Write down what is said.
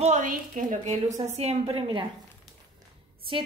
Body, que es lo que él usa siempre, mira.